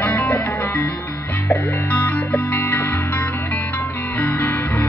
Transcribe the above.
(no speech)